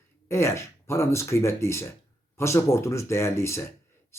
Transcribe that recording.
Eğer paranız kıymetliyse, pasaportunuz değerliyse,